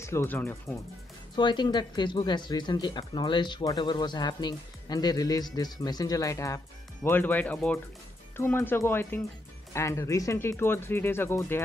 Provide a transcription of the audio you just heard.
Slows down your phone. So I think that Facebook has recently acknowledged whatever was happening and they released this Messenger Lite app worldwide about 2 months ago, I think. And recently, 2 or 3 days ago, they